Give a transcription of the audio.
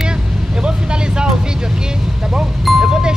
Eu vou finalizar o vídeo aqui, tá bom? Eu vou deixar